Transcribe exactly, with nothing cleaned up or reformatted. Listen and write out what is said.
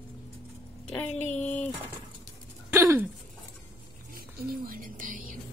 Charlie! Iniwanan tayo.